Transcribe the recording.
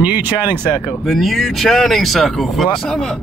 New churning circle. The new churning circle for the summer.